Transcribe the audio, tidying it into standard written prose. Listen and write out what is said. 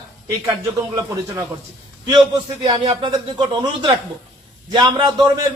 এই কার্যক্রমগুলো পরিচালনা করছি। প্রিয় উপস্থিতি, আমি আপনাদের নিকট অনুরোধ রাখবো যে আমরা ধর্মের।